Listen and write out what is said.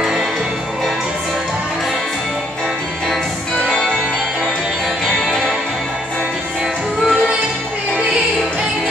Too late, baby, you ain't.